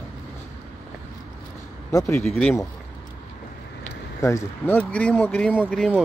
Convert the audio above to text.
No, pridi, gremo. Kaj zdaj? No, gremo, gremo, gremo.